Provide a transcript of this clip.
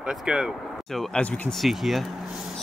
Let's go. So as we can see here,